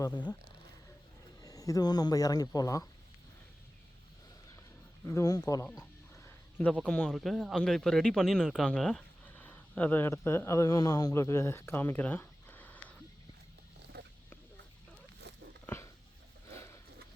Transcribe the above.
பாருங்கள், இதுவும் நம்ம இறங்கி போகலாம், இதுவும் போகலாம். இந்த பக்கமும் இருக்குது. அங்கே இப்போ ரெடி பண்ணின்னு இருக்காங்க அதை இடத்த, அதையும் நான் உங்களுக்கு காமிக்கிறேன்.